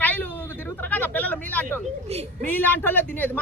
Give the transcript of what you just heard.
రైలు తిరుగుతారు కదా పిల్లలు, మీలాంటి వాళ్ళు తినేది.